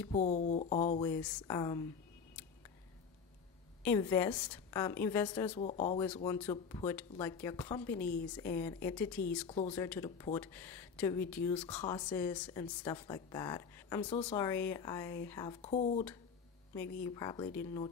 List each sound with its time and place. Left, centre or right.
0.1 s speech: centre
3.8 s speech: centre
5.6 s speech: centre
6.1 s speech: centre
9.5 s speech: centre
17.0 s speech: centre